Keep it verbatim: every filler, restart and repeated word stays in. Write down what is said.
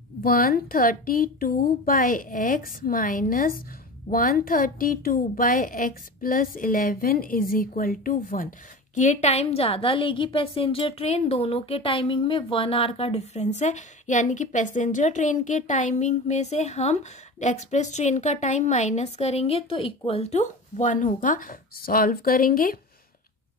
One thirty two by x minus one thirty two by x plus eleven is equal to one. ये time ज़्यादा लेगी passenger train, दोनों के timing में one hour का difference है, यानी कि पैसेंजर ट्रेन के टाइमिंग में से हम एक्सप्रेस ट्रेन का टाइम माइनस करेंगे तो equal to one होगा। सॉल्व करेंगे।